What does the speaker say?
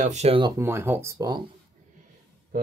Showing up on my hotspot.